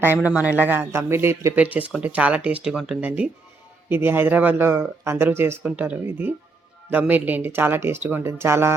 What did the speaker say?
టైంలో మనం ఇలాగా దమ్ ఇడ్లీ ప్రిపేర్ చేసుకుంటే చాలా టేస్టీగా ఉంటుందండి. ఇది హైదరాబాద్లో అందరూ చేసుకుంటారు. ఇది దమ్ ఇడ్లీ అండి, చాలా టేస్టీగా ఉంటుంది. చాలా.